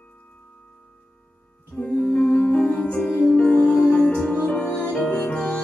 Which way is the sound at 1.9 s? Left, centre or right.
Left.